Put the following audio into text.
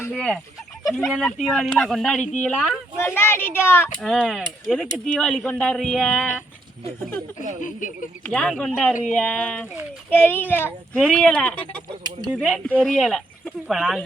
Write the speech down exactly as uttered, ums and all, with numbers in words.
நீங்க என்ன தீபாவளிலாம் கொண்டாடிட்டீங்களா? கொண்டாடிட்டோம். ஆ, எதுக்கு தீபாவளி கொண்டாடுறீங்க? ஏன் கொண்டாடுறீங்க? தெரியல. தெரியல, இதுதான் தெரியல. இப்ப நான்.